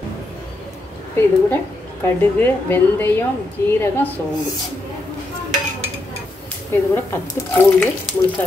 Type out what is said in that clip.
இப்போ இது கூட கடுகு, வெந்தயம், ஜீரகம், சோம்பு. இது கூட 10 பூண்டு முழுசாக.